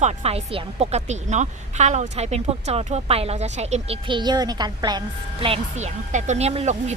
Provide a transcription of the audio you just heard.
ไฟล์เสียงปกติเนาะถ้าเราใช้เป็นพวกจอทั่วไปเราจะใช้ MX Player ในการแปลงเสียง แต่ตัวเนี้ยมันลงไม่